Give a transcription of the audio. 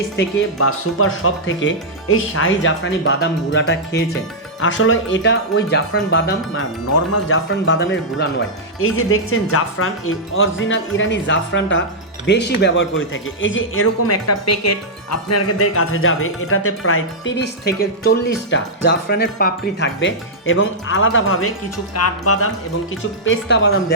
থেকে বা super shop থেকে এই শাহি জাফরানি বাদাম গুঁড়াটা খেয়েছেন। আসলে এটা ওই জাফরান বাদাম নর্মাল জাফরান বাদামের গুঁড়া নয়। এই যে দেখছেন জাফরান, এই অরিজিনাল ইরানি জাফরানটা বেশি ব্যবহার করে থাকে। এই যে এরকম একটা প্যাকেট আপনাদের কাছে যাবে, এটাতে প্রায় 30 থেকে 40টা জাফরানের পাপড়ি থাকবে এবং আলাদাভাবে কিছু কাঠবাদাম এবং কিছু পেস্তা বাদাম।